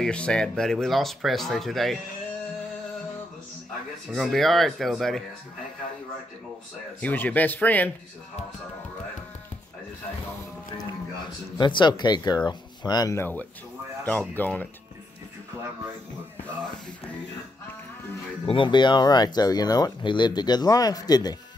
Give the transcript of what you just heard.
You're sad, buddy. We lost Presley today. We're going to be all right, though, buddy. Hank, how do you write them old sad He was your best friend. He says, Hoss, I don't write them. I just hang on to the feeling God sends. That's okay, girl. I know it. Doggone it. If you're collaborating with God, the Creator, who made the We're going to be all right, though, you know what? He lived a good life, didn't he?